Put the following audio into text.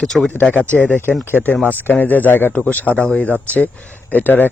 ছবিতে দেখাচ্ছি, এই দেখেন ক্ষেতের মাঝখানে যে জায়গাটুকু সাদা হয়ে যাচ্ছে, এটার।